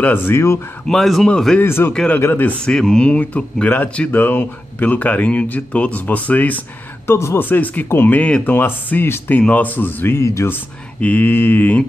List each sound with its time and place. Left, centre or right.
0.0 s speech: left
0.8 s speech: centre
1.6 s speech: left
2.6 s speech: centre
7.1 s speech: left
10.5 s speech: centre